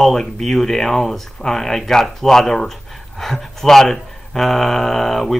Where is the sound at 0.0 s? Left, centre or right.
Centre.